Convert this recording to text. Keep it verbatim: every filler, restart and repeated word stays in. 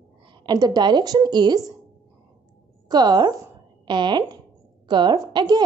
And the direction is curve and curve again.